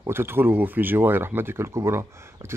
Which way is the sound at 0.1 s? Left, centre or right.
Right.